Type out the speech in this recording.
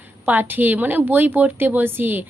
পাঠে মানে বই পড়তে বসে।